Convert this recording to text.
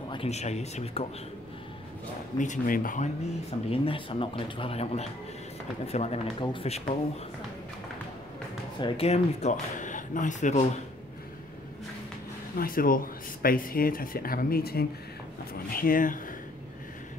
I can show you. So we've got a meeting room behind me, somebody in there, so I'm not going to dwell. I don't want to make them feel like they're in a goldfish bowl. So again, we've got a nice little space here to sit and have a meeting. Another one here.